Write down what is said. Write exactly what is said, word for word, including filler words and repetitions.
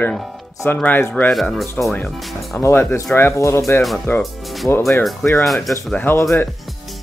Sunrise Red on Rust-Oleum. I'm gonna let this dry up a little bit. I'm gonna throw a layer of clear on it just for the hell of it.